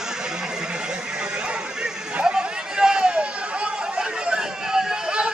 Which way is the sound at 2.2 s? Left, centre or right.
Centre.